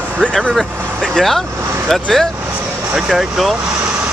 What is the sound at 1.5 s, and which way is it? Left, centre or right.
Speech, right.